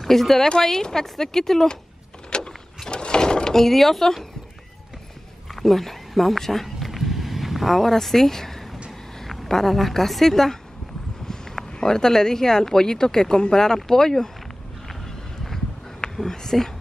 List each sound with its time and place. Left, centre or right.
0.0 s speech: centre
2.3 s a sound: left
3.5 s speech: centre
5.6 s a sound: centre
9.2 s a woman's voice: centre
16.2 s speech: centre